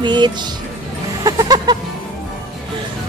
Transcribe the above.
Beach.